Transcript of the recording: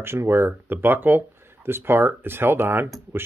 Where the buckle, this part is held on with